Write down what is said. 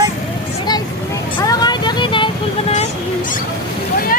Hello guys, देखिए नए पुल बना है।